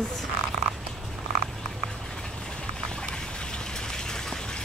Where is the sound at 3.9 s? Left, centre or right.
Centre.